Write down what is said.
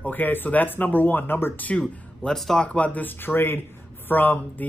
Okay, so that's number one. Number two, let's talk about this trade from the